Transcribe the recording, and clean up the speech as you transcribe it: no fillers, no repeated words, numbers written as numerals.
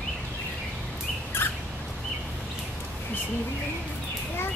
(no speech)